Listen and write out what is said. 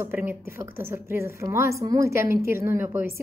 Au primit de făcut o surpriză frumoasă, multe amintiri nu mi-au povestit.